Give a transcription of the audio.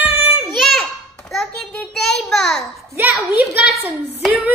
Yeah, look at the table. Yeah, we've got some Zuru.